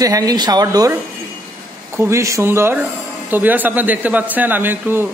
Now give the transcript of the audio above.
Hanging shower door খুবই সুন্দর। তো ভিউয়ার্স, আপনারা দেখতে পাচ্ছেন, আমি একটু